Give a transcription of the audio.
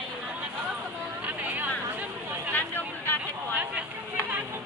弾力が結構あります。